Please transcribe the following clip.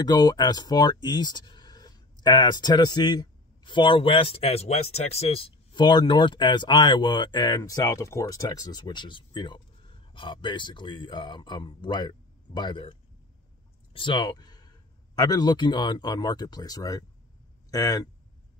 Go as far east as Tennessee, far west as West Texas, far north as Iowa, and south, of course, Texas, which is, you know, basically I'm right by there. So I've been looking on Marketplace, right? And